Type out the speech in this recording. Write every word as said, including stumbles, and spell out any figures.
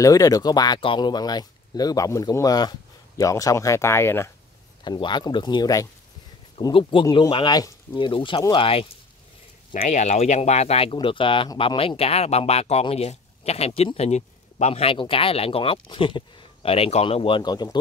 Lưới đó được có ba con luôn bạn ơi. Lưới bọng mình cũng uh, dọn xong hai tay rồi nè. Thành quả cũng được nhiêu đây, cũng rút quân luôn bạn ơi, như đủ sống rồi. Nãy giờ lội văng ba tay cũng được uh, ba mấy con cá, ba ba con cái gì, chắc hai mươi chín hình như, ba mươi hai con cá lại con ốc. Ở đây con nó quên còn trong túi.